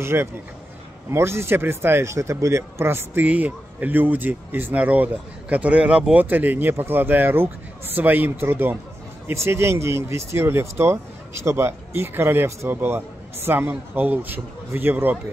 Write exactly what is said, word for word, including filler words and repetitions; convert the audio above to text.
Кожевник. Можете себе представить, что это были простые люди из народа, которые работали, не покладая рук, своим трудом. И все деньги инвестировали в то, чтобы их королевство было самым лучшим в Европе.